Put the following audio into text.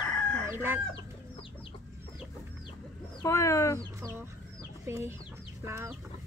Ib lab. Ib, ob, peb, plaub,